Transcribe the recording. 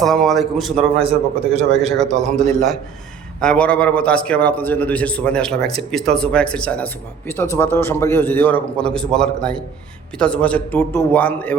আসসালামু আলাইকুম, সুন্দরবন ফার্নিচারের পক্ষ থেকে সবাইকে স্বাগত। আলহামদুলিল্লাহ, বরাবর মতো আজকে আবার আপনাদের জন্য দুই সেট সোফা নিয়ে আসলাম। এক সেট পিস্তল সোফা, এক set China sofa. পিস্তল সোফা তো সম্পর্কে যদিও ওরকম কোনো কিছু বলার নাই। পিস্তল সোফা হচ্ছে 2 2 1।